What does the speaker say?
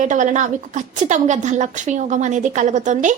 వలన మీకు ఖచ్చితంగా ధనలక్ష్మి యోగం అనేది కలుగుతుంది.